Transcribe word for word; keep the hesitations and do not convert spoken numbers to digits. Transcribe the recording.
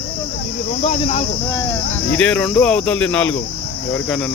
ఇది రెండు, అది నాలుగు. ఇదే రెండు, అవతలది నాలుగు. ఎవరికైనా.